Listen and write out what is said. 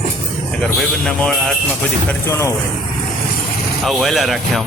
નકર ભાઈબંધના હાથમાં કોઈ દી ખર્ચો ન હોય. આવું વહેલા રાખે.